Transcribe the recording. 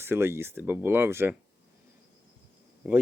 Сила їсти, бо була вже.